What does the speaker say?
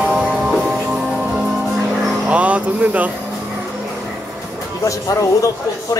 아, 돋는다. 이것이 바로 오덕곡.